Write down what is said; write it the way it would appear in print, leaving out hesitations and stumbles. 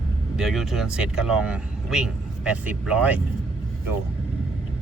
เดี๋ยวยูเทิร์นเสร็จก็ลองวิ่ง 80 100ดู